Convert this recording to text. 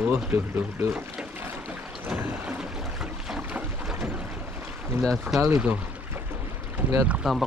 Duh, duh, duh, duh. Indah sekali tuh. Lihat tampak.